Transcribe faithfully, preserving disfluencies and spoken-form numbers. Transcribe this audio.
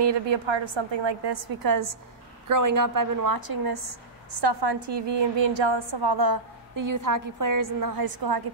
Me to be a part of something like this because growing up I've been watching this stuff on T V and being jealous of all the, the youth hockey players and the high school hockey.